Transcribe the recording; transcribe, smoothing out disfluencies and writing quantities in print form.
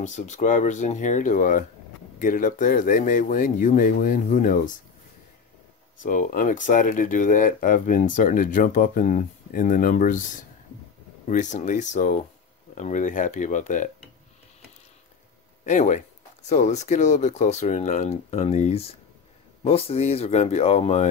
Subscribers in here to get it up there. They may win, you may win, who knows. So I'm excited to do that. I've been starting to jump up in the numbers recently, so I'm really happy about that. Anyway, so let's get a little bit closer in on these. Most of these are going to be all my